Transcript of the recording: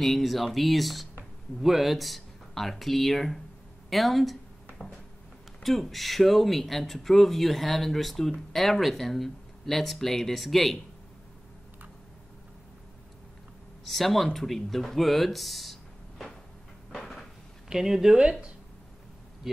Meanings of these words are clear, and to show me and to prove you have understood everything, let's play this game. Someone to read the words. Can you do it?